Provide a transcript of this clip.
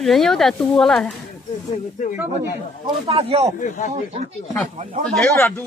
人有点多了。这个大挑，也有点多。